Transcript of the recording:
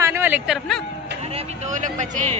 आने वाले एक तरफ ना। अरे अभी दो लोग बचे हैं।